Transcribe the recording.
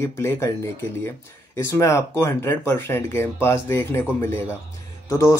Play करने के लिए। इसमें आपको 100% गेम पास देखने को मिलेगा। तो दोस्तों।